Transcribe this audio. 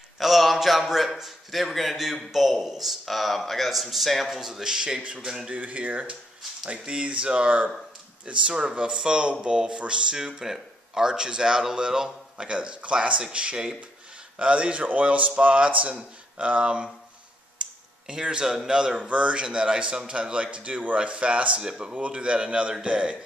Hello, I'm John Britt. Today we're going to do bowls. I got some samples of the shapes we're going to do here. Like these are, it's sort of a faux bowl for soup and it arches out a little, like a classic shape. These are oil spots, and here's another version that I sometimes like to do where I facet it, but we'll do that another day.